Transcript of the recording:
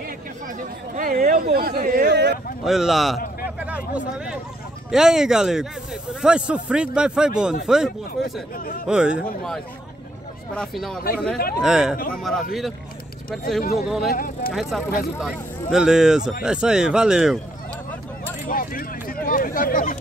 É eu, moço, é eu. Olha lá. E aí, galego? Foi sofrido, mas foi bom, não foi? Foi, Foi. Bom demais. Esperar a final agora, né? É. Tá maravilha. Espero que seja um jogão, né? Que a gente sabe o resultado. Beleza. É isso aí, valeu.